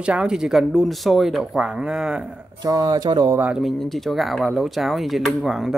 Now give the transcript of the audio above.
Cháo thì chỉ cần đun sôi độ khoảng cho đồ vào cho mình, anh chị cho gạo vào nấu cháo thì chị Linh khoảng.